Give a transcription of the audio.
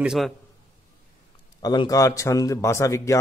इसमें अलंकार, छंद, भाषा विज्ञान।